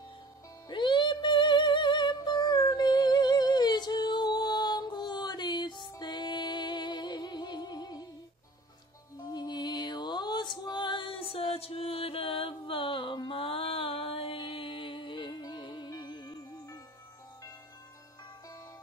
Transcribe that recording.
Remember me to one who lives there. He was once a true love of mine.